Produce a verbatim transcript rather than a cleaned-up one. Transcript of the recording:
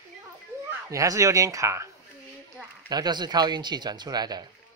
你还是有点卡，然后就是靠运气转出来的。